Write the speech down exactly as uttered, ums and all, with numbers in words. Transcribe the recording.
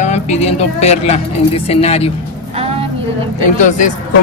Estaban pidiendo Perla en el escenario. Ah, miren. Entonces,